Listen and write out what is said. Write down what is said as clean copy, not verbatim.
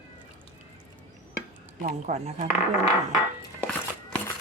ลองก่อนนะคะเพื่อนๆค่ะ